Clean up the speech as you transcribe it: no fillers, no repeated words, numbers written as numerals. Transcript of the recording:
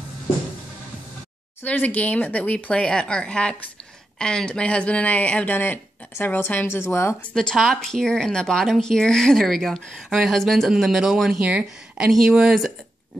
So there's a game that we play at ArtHacks, and my husband and I have done it several times as well. The top here and the bottom here, there we go, are my husband's, and then the middle one here. And he was